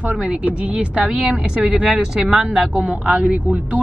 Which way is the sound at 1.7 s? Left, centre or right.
Right.